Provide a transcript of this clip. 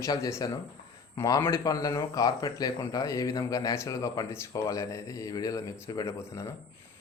నిమిషాలు చేశాను. మామిడి పండ్లను కార్పెట్ లేకుండా ఏ విధంగా న్యాచురల్గా పండించుకోవాలి అనేది ఈ వీడియోలో మీకు చూపెట్టబోతున్నాను.